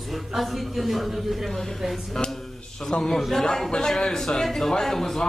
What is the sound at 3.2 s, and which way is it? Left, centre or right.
Speech, centre.